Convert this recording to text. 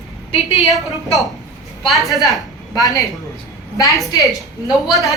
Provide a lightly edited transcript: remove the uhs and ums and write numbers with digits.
TTF rooftop 5,000 Baner, bank stage 90,000.